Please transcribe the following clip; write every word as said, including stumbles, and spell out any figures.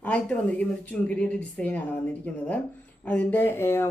ആദ്യത്തെ വന്നിരിക്കുന്നത് ചുങ്കിടിയുടെ ഡിസൈനാണ് വന്നിരിക്കുന്നത്. അതിന്റെ.